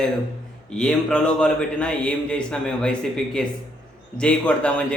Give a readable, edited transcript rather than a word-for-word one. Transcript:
లేదు, ఏం ప్రలోభాలు పెట్టినా ఏం చేసినా మేము వైసీపీ కేసు జై కొడతామని.